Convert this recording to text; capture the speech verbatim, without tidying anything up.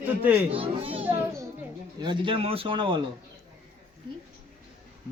এবার দুজন মনস্কামনা বলো।